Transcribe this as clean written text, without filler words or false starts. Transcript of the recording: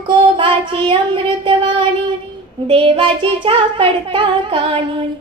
तुकोबाची अमृतवाणी देवाजीच्या पडता कानी.